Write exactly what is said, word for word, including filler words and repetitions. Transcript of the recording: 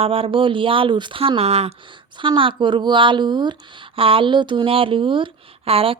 আবার বলি আলুর ছানা ছানা করবো আলুর আর নতুন আলুর আর।